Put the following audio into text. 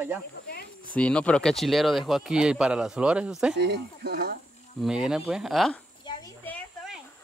Sí, no, pero qué chilero dejó aquí para las flores usted. Sí. Miren pues, ¿ah? ¿Ya viste esto, ven?